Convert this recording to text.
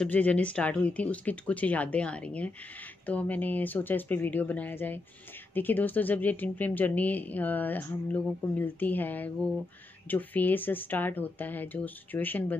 जब से journey start हुई थी उसकी कुछ यादें आ रही हैं, तो मैंने सोचा इस पर वीडियो बनाया जाए। देखिए दोस्तों, जब ये twin flame journey हम लोगों को मिलती है, वो जो फेस स्टार्ट होता है, जो सिचुएशन।